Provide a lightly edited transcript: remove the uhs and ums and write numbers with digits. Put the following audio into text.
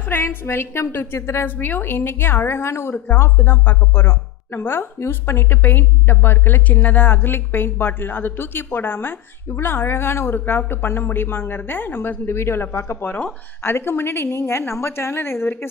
Friends, welcome to Chitra's view. இன்றைக்கி அழகான ஒரு கிராஃப்ட் தான் பார்க்க போகிறோம். நம்ம யூஸ் பண்ணிவிட்டு பெயிண்ட் டப்பா இருக்குல்ல, சின்னதாக அக்ரிலிக் பெயிண்ட் பாட்டில், அதை தூக்கி போடாமல் இவ்வளோ அழகான ஒரு கிராஃப்ட் பண்ண முடியுமாங்கிறத நம்ம இந்த வீடியோவில் பார்க்க போகிறோம். அதுக்கு முன்னாடி நீங்கள் நம்ம சேனலை இது வரைக்கும்